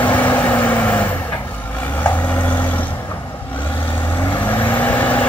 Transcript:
(no speech)